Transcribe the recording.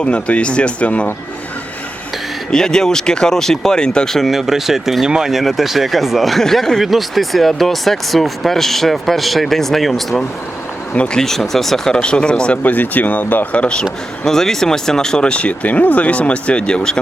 То естественно. Я девушке хороший парень, так що не обращайте внимания на те, що я казав. Як ви відноситесь до сексу в перший день знайомства? Ну, отлично, це все хорошо, це Нормально. Все позитивно, да, хорошо. Но в зависимости, на що рассчитываем. Ну, в зависимости от девушки.